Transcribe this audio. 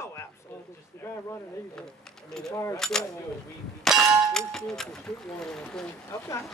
Oh, absolutely. The guy running, he's a retired police chief for Sweetwater, I think. Okay.